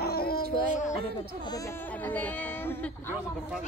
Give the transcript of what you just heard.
And then.